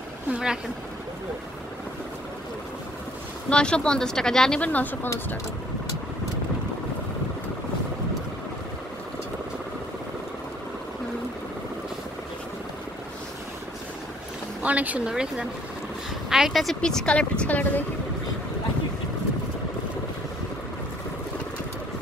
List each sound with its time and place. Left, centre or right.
0.3 s speech: centre
3.4 s speech: centre
14.6 s speech: centre; by 17.8 s left